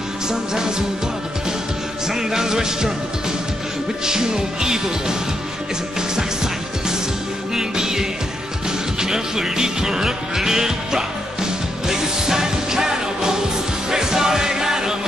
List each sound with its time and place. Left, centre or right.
0.3 s music: centre
2.0 s music: centre
4.0 s music: centre